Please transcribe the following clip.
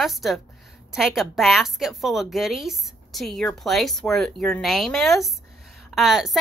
Us to take a basket full of goodies to your place where your name is.